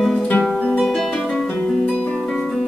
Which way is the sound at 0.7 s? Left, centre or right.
Centre.